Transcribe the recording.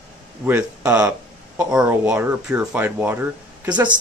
with RO water or purified water, because that's